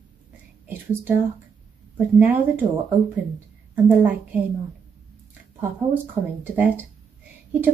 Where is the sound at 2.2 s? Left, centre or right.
Centre.